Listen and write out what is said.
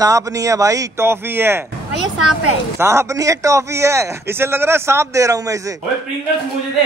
सांप नहीं है भाई, टॉफी है। भाई ये सांप है। सांप नहीं है, टॉफी है। इसे लग रहा है सांप दे रहा हूँ मैं इसे। ओए प्रिंगल्स मुझे दे।